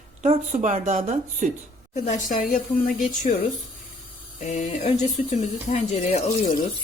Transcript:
4 su bardağı da süt. Arkadaşlar, yapımına geçiyoruz. Önce sütümüzü tencereye alıyoruz.